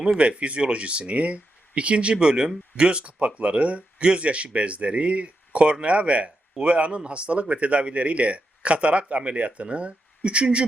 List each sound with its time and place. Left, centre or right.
0.0 s speech: right